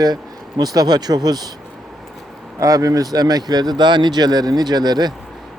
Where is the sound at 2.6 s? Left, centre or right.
Right.